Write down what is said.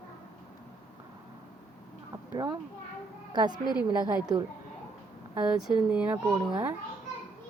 அப்புறம் காஷ்மீரி மிளகாய் தூள் அதை வச்சுருந்தீங்கன்னா போடுங்க.